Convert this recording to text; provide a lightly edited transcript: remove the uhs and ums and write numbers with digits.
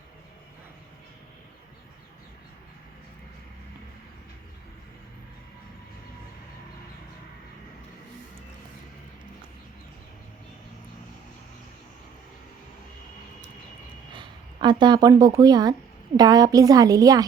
आता आपण बघूयात डाळ आपली झालेली आहे.